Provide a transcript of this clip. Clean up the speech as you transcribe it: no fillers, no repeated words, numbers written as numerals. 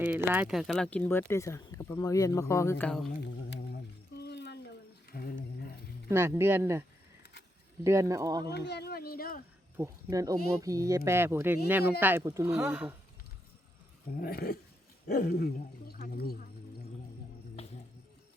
หลายเถอะก็เรากินเบิดได้ซะก็มาเวียนมาคอคือเก่า มันเดี๋ยวมัน น่ะเดือนน่ะ เดือนน่ะออกแล้ว เดือนวันนี้เด้อ ผู้เดือนอมหัวผียายแปรผู้เด่นแนมลงใต้ผู้จุลูผู้ มันมี